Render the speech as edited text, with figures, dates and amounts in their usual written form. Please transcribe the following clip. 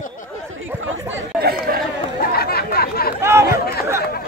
So he crossed it.